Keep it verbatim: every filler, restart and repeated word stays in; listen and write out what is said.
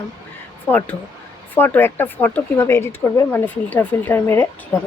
Photo photo একটা photo কীভাবে edit করবে, মানে ফিল্টার ফিল্টার মেরে কীভাবে।